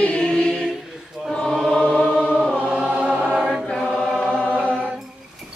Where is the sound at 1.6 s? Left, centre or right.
Centre.